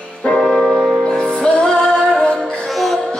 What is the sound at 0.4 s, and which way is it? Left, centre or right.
Music, centre.